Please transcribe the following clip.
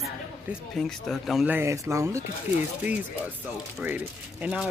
This pink stuff don't last long. Look at this. These are so pretty. And all.